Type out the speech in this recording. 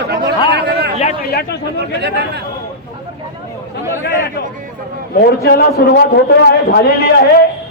मोर्चाला सुरुवात होतो आहे, झालेली आहे.